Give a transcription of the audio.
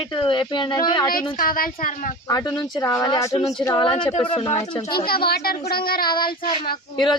APN అంటే అటు నుంచి కావాలి సార్ మాకు. అటు నుంచి రావాలి, అటు నుంచి రావాలని చెప్పేస్తున్నాం హెచ్ఎం. ఇంకా వాటర్ కూడా రావాలి సార్ మాకు. ఈరోజు.